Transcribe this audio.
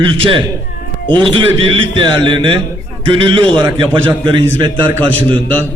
Ülke, ordu ve birlik değerlerine gönüllü olarak yapacakları hizmetler karşılığında.